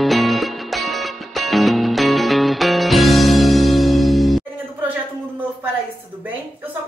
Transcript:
Do Projeto Mundo Novo Paraíso, tudo bem? Eu sou a